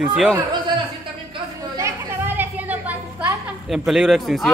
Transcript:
Extinción. Usted que se va diciendo para su casa. En peligro de extinción.